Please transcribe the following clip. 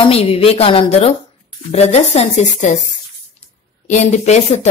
Swami விவேகானந்தரோ brothers and sisters என்று பேச.